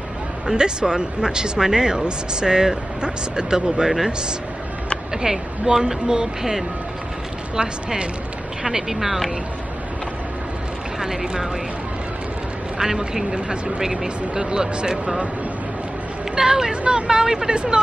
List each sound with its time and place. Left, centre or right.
0.5 s speech: centre
5.1 s a woman's voice: centre
8.6 s a woman's voice: centre
11.0 s speech: centre
12.7 s a woman's voice: centre
16.3 s a woman's voice: centre